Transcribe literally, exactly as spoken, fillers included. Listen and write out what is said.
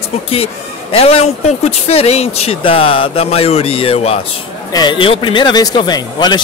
Porque ela é um pouco diferente da, da maioria, eu acho. É, eu, primeira vez que eu venho. O Alexandre.